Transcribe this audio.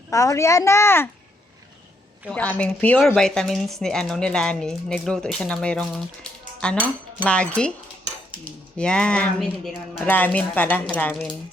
Ah, Juliana! Yung aming pure vitamins ni Lani, nagluto siya na mayroong Maggi. Yan. Ramen, hindi naman Maggi. Ramen pala, ramen.